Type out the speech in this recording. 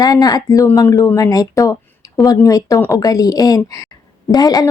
Na at lumang-luma na ito. Huwag nyo itong ugaliin. Dahil ano